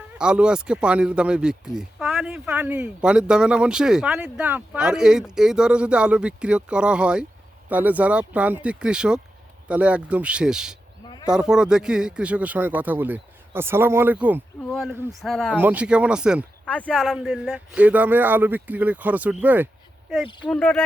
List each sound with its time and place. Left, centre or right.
0.2 s a man's voice: centre